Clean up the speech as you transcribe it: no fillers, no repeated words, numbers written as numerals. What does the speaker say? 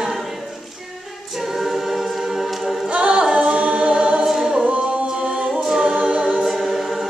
Oh.